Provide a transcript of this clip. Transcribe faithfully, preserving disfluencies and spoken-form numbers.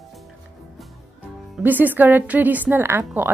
विशेष गरेर ट्रेडिसनल आँपको।